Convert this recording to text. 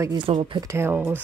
Like these little pigtails.